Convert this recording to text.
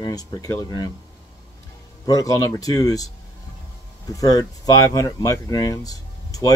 Per kilogram. Protocol number 2 is preferred 500 micrograms twice.